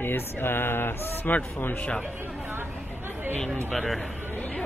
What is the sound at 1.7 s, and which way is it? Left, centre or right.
Speech, left.